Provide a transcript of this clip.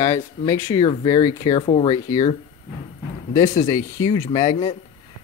Guys, make sure you're very careful right here. This is a huge magnet.